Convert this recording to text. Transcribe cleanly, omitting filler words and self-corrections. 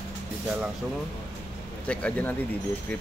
Bisa langsung cek aja nanti di deskripsi.